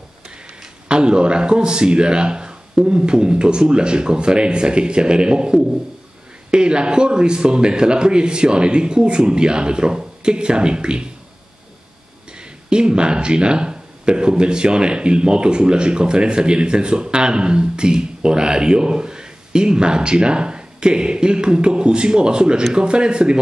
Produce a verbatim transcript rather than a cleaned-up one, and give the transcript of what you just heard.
Allora, considera un punto sulla circonferenza che chiameremo Q e la corrispondente alla proiezione di Q sul diametro, che chiami P. Immagina, per convenzione il moto sulla circonferenza viene in senso anti-orario, immagina che il punto Q si muova sulla circonferenza di